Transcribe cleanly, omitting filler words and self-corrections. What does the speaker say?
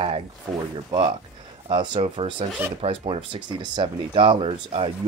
For your buck. So for essentially the price point of $60 to $70, you